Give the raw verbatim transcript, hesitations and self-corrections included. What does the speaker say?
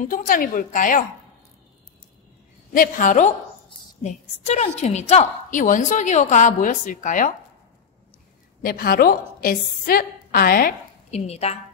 공통점이 뭘까요? 네, 바로 네, 스트론튬이죠? 이 원소기호가 뭐였을까요? 네, 바로 에스알입니다.